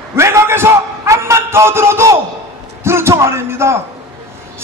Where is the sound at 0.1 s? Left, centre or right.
Right.